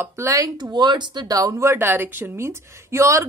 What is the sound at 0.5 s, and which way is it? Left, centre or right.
Speech, right.